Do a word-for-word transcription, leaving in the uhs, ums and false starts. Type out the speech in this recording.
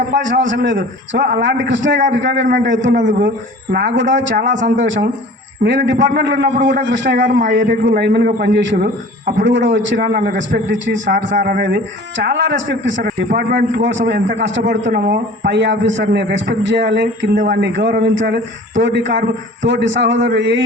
చెప్పాల్సిన అవసరం లేదు. సో అలాంటి కృష్ణయ్య గారు రిటైర్మెంట్ అవుతున్నందుకు నాకు కూడా చాలా సంతోషం. నేను డిపార్ట్మెంట్లో ఉన్నప్పుడు కూడా కృష్ణయ్య గారు మా ఏరియాకు లైన్మెన్గా పనిచేసారు. అప్పుడు కూడా వచ్చిన నన్ను రెస్పెక్ట్ ఇచ్చి సార్ సార్ అనేది చాలా రెస్పెక్ట్ ఇస్తారు. డిపార్ట్మెంట్ కోసం ఎంత కష్టపడుతున్నామో పై ఆఫీసర్ని రెస్పెక్ట్ చేయాలి, కింద వాడిని గౌరవించాలి. తోటి కార్ తోటి సహోదరుడు ఏ.